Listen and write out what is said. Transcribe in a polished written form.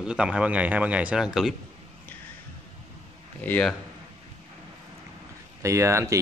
Cứ tầm 2-3 ngày, 2-3 ngày sẽ ra clip. Thì anh chị.